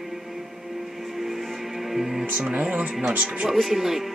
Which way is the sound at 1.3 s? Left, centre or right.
Centre.